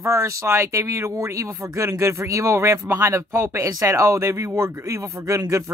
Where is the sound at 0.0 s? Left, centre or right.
Right.